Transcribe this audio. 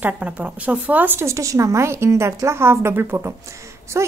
Start பண்ண போகிறோம். So first stitch நம்ம இந்த இடத்துல ஹாஃப் டபுள் போட்டோம். ஸோ